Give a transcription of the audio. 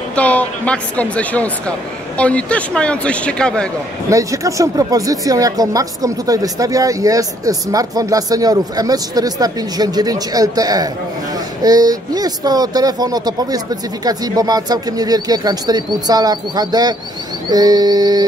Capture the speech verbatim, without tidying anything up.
To Maxcom ze Śląska. Oni też mają coś ciekawego. Najciekawszą propozycją, jaką Maxcom tutaj wystawia, jest smartfon dla seniorów M S czterysta pięćdziesiąt dziewięć L T E. Nie jest to telefon o topowej specyfikacji, bo ma całkiem niewielki ekran, cztery i pół cala, Q H D.